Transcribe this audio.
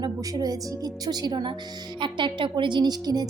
বসে রয়েছি, কিচ্ছু ছিল না। একটা একটা করে জিনিস কিনে।